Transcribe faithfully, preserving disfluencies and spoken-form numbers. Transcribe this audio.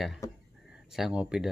Ya, saya ngopi.